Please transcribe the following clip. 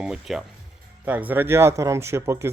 Миття. Так, з радіатором ще поки.